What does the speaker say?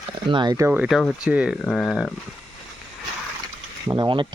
না, এটাও হচ্ছে মানে অনেকটা।